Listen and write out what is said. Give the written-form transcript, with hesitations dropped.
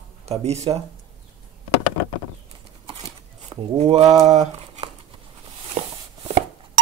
Kabisa. Fungua.